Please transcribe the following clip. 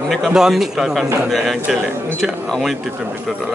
हें केलें म्हणजे हांवूय तितून भितर.